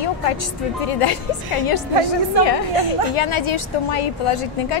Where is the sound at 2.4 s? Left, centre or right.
Left.